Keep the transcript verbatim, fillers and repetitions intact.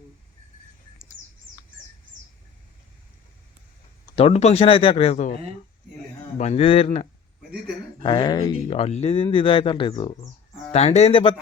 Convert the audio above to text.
ದೊಡ್ಡ ಫಂಕ್ಷನ್ ಐತೆ ಯಾಕ್ರಿ ಅದು? ಇಲ್ಲಿ ಹಾಂ. ಬಂದಿದ್ದೀರಿ. ಬಂದಿತ್ತೇನು? ಅಯ್, ಅಲ್ಲಿದಿಂದ ಇದು ಆಯ್ತಲ್ರಿ ಇದು, ತಾಂಡೆಯಿಂದ ಬತ್.